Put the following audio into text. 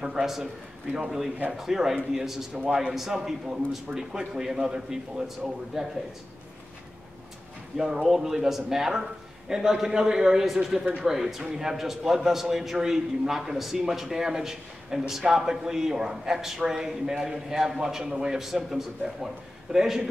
Progressive. We don't really have clear ideas as to why in some people it moves pretty quickly and other people it's over decades. Young or old really doesn't matter. And like in other areas, there's different grades. When you have just blood vessel injury, you're not going to see much damage endoscopically or on x-ray. You may not even have much in the way of symptoms at that point. But as you